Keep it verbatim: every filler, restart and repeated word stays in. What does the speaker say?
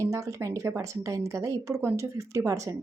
ఇందాక twenty five percent అయింది కదా, ఇప్పుడు కొంచెం ఫిఫ్టీ పర్సెంట్.